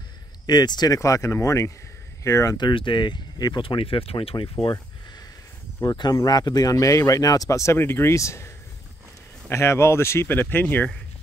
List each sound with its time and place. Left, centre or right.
0.5 s speech: left
0.9 s speech: left
2.5 s speech: left
5.8 s speech: left
9.5 s speech: left